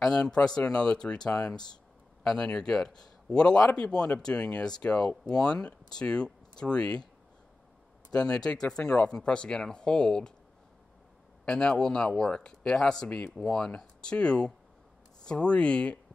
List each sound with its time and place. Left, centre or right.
0.1 s speech: centre
8.3 s speech: centre
11.4 s speech: centre